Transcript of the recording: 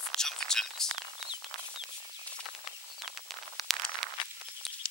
Jumping jacks.